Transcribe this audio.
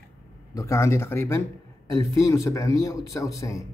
دركا عندي تقريبا 2799.